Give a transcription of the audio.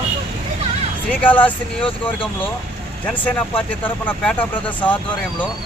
శ్రీకాళహస్తి నియోజకవర్గంలో జనసేన పార్టీ తరపున PETA brothers ఆధ్వర్యంలో.